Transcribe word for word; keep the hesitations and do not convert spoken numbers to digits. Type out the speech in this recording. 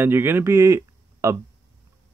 And you're gonna be a